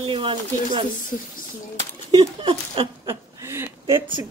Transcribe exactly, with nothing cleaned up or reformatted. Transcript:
Only one big one. This is so small. That's.